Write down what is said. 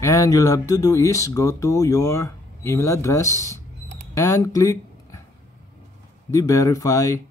And you'll have to do is go to your email address and click the verify.